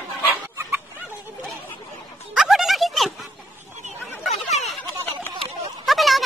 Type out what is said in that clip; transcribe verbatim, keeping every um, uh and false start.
Photo नखिच्ने। तपाईँलाई।